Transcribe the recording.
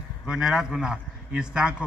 Gornja Radgona in Stanko.